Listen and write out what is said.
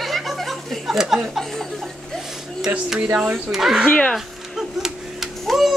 That's $3 weird. Yeah.